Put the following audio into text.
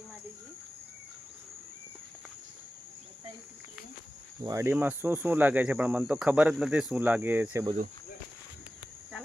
વાડીમાં શું શું લાગે છે, પણ મને તો ખબર જ નથી શું લાગે છે બધું.